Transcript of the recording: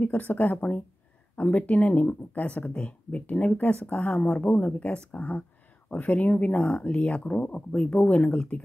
भी कर सके अपनी। हम बेटी ने नहीं कह सकते, बेटी ने भी कह सका हाँ, हम और बहू ने भी कह सका हाँ। और फिर यूँ भी ना लिया करो भाई बहू ने गलती।